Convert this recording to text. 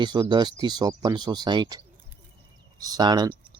210થી 5460 Sanand.